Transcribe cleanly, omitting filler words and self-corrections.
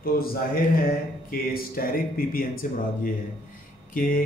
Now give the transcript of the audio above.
तो जाहिर है कि स्टेरिक PPN से मुराद ये है कि।